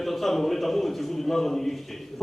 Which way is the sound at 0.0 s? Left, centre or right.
Centre.